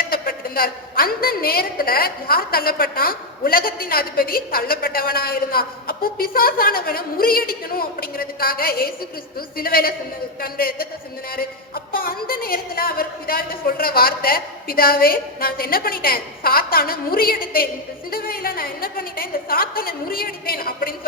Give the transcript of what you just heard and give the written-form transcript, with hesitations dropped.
உயர்த்தப்பட்டிருந்தார். அந்த நேரத்துல யார் தள்ளப்பட்டான்? உலகத்தின் அதிபதி தள்ளப்பட்டவனா இருந்தான். அப்போ பிசாசானவனை முறியடிக்கணும் அப்படிங்கிறதுக்காக இயேசு கிறிஸ்து சிலுவையில தன்னுடைய ரத்தத்தை சிந்தினாரு. அப்போ அந்த நேரத்துல அவர் பிதாவிட்ட சொல்ற வார்த்தை, பிதாவே நான் என்ன பண்ணிட்டேன்? சாத்தானை முறியடித்தேன். இந்த சிலுவையில நான் என்ன பண்ணிட்டேன்? இந்த சாத்தானை முறியடித்தேன் அப்படின்னு.